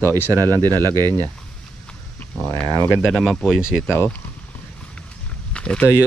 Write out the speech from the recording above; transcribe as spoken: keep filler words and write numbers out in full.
Ito, isa na lang din nalagay niya. O, ayan, maganda naman po yung sitaw. Ito.